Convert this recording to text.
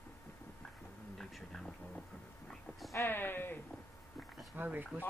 We're gonna dig straight down the hole, probably breaks. Hey! That's why we were supposed